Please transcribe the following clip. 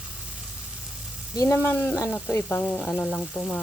Di naman ano to, ibang ano lang to mga.